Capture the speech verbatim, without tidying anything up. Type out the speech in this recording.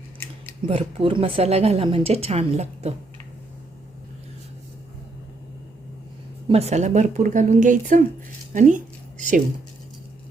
भरपूर मसाला घाला म्हणजे छान लागतं. मसाला भरपूर घालून घ्यायचं आणि शेव.